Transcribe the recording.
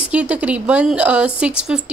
इसकी तकरीबन 650।